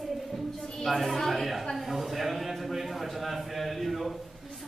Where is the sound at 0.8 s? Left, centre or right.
Centre.